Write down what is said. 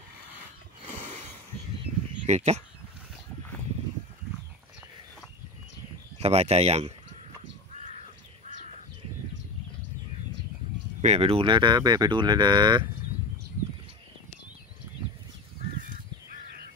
เห็นจ้ะ สบายใจยัง แม่ไปดูแล้วนะแม่ไปดูแล้วนะ